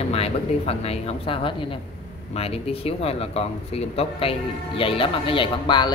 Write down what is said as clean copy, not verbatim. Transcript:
Mài bớt đi phần này không sao hết nha anh em, mài đi tí xíu thôi là còn sử dụng tốt. Cây dày lắm, nó dày khoảng 3 ly.